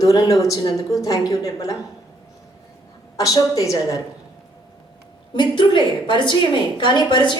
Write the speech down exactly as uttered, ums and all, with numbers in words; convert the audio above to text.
దూరంలో వచ్చినందుకు thank you Nirmala. Ashok Teja గారు మిత్రులే, పరిచయమే, కానీ పరిచయం.